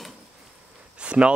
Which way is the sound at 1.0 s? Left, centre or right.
Right.